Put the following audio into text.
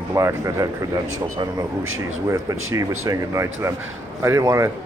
Black that had credentials. I don't know who she's with, but she was saying goodnight to them. I didn't want to.